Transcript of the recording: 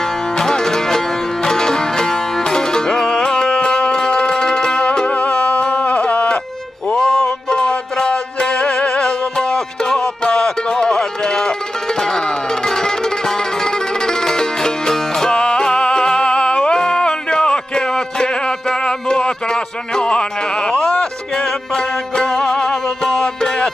O motra zezë, mo këto pakone. O loke tjetër motra së njone. O s'ke për gavë, do.